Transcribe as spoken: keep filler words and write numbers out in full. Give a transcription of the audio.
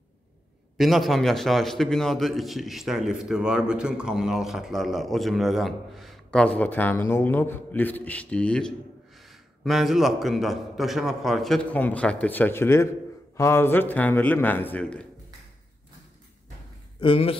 Bina tam yaşayışlı binadır. İki işlər lifti var. Bütün kommunal xətlərlə, o cümlədən qazla təmin olunub. Lift işləyir. Mənzil haqqında döşəmə parket, kombi xətti çəkilib. Hazır təmirli mənzildir. Ümumi